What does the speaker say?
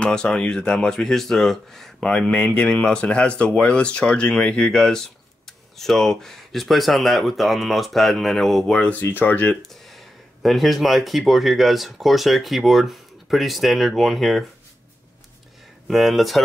Mouse, I don't use it that much, but here's my main gaming mouse, and it has the wireless charging right here, guys. So just place on that on the mouse pad, and then it will wirelessly charge it. Then here's my keyboard here, guys. Corsair keyboard, pretty standard one here. And then let's head